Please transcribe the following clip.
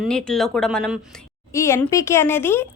అన్నిటిలో కూడా మనం ఈ ఎన్పికే అనేది.